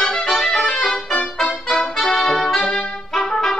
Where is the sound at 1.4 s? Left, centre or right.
Left.